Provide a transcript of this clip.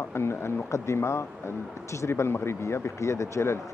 أن نقدم التجربة المغربية بقيادة جلالة.